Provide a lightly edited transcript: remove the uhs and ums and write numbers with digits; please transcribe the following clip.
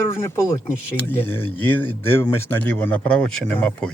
Дорожнє полотнище йде. Дивимось наліво, направо, чи нема.